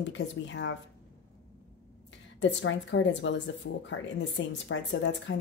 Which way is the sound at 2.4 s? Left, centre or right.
Left.